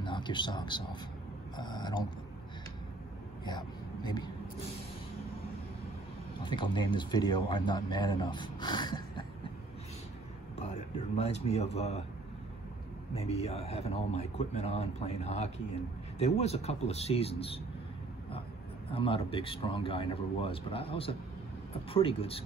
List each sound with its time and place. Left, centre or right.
0.0 s a man's voice: centre
3.4 s speech: centre
6.4 s a man's voice: centre
10.6 s speech: left
13.1 s speech: centre
18.9 s a man's voice: centre